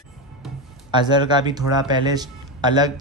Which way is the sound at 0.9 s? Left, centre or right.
Centre.